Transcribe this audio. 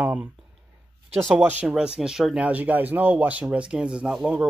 Just a Washington Redskins shirt. Now, as you guys know, Washington Redskins is not longer